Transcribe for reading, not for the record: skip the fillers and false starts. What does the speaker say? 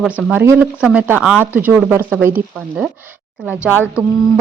ಬರ್ಸ ಮರಿಯಲಕ್ ಸಮೇತ ಆತ್ ಜೋಡು ಬರ್ಸ ಬೈದಿಪ್ಪಂದ್. ಜಾಲ್ ತುಂಬ.